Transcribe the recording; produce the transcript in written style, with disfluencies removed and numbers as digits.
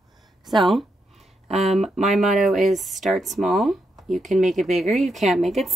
So, my motto is start small. You can make it bigger, you can't make it